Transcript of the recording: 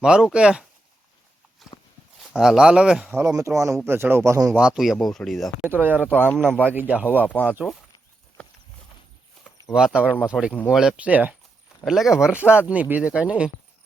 મારું કે હા લાલ. હવે હાલો મિત્રો, આને ઉપર ચડાવું પાછું, હું વાતું એ બહુ ચડી જાઉં મિત્રો યાર. તો આમના વાગી ગયા 5:15 હો. વાતાવરણમાં થોડીક મોળેપ છે, એટલે કે વરસાદની, બીજે કાંઈ નહીં.